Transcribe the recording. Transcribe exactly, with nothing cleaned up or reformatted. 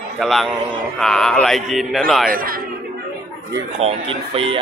กำลังหาอะไรกินนะหน่อย มีของกินฟรี